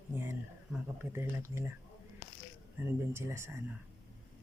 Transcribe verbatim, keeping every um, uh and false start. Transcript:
Yan, mga computer lab nila. Nandun sila sa ano.